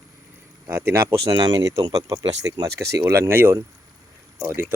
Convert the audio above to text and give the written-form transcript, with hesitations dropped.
Tinapos na namin itong pagpa-plastic mulch kasi ulan ngayon. O, dito.